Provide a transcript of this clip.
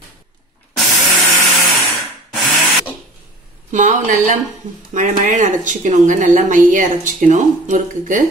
மாவு நல்லா மழை மழைன்னு அரைச்சிக்கணுங்க. நல்லா மைய அரைச்சிக்கணும் முறுக்குக்கு.